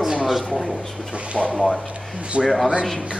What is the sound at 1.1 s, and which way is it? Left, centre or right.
Speech, right.